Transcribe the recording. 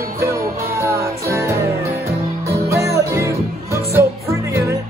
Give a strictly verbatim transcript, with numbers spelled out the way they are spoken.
Pillbox hat. Well, you look so pretty in it.